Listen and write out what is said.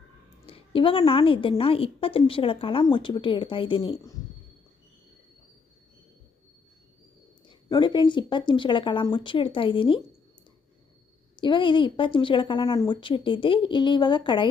ಇವಾಗ ನಾನು ಇದನ್ನು 20 ನಿಮಿಷಗಳ ಕಾಲ ಮುಚ್ಚಿಬಿಟ್ಟು ಇಡ್ತಾ ಇದ್ದೀನಿ. ನೋಡಿ ಫ್ರೆಂಡ್ಸ್, 20 ನಿಮಿಷಗಳ ಕಾಲ ಮುಚ್ಚಿ ಇಡ್ತಾ ಇದ್ದೀನಿ. ಇವಾಗ ಇದು 20 ನಿಮಿಷಗಳ ಕಾಲ ನಾನು ಮುಚ್ಚಿಟ್ಟಿದ್ದೆ. ಇಲ್ಲಿ ಇವಾಗ ಕಡಾಯಿ.